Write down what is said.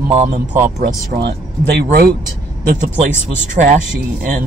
Mom and pop restaurant. They wrote that the place was trashy and